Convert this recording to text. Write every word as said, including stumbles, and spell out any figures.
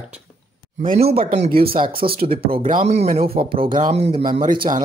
Menu button gives access to the programming menu for programming the memory channel.